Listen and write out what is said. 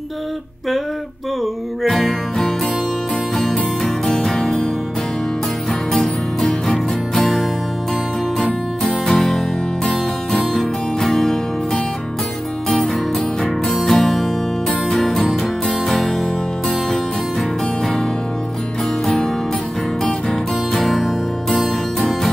The purple rain.